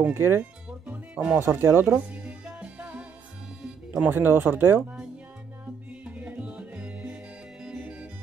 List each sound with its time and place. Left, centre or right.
0.1 s speech: right
0.4 s music: centre
1.4 s speech: right
2.2 s music: centre
3.9 s speech: centre
6.0 s music: centre
7.6 s organ: centre